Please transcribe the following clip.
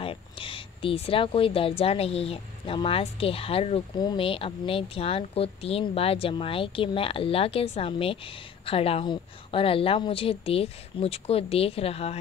है। तीसरा कोई दर्जा नहीं है। नमाज के हर रुकू में अपने ध्यान को 3 बार जमाए कि मैं अल्लाह के सामने खड़ा हूँ और अल्लाह मुझको देख रहा है।